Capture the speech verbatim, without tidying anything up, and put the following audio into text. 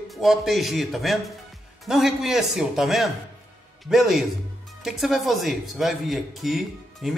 O T G, tá vendo? Não reconheceu, tá vendo? Beleza. O que que você vai fazer? Você vai vir aqui em